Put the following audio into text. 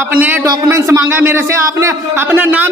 आपने डॉक्यूमेंट्स मांगा मेरे से, आपने अपना नाम।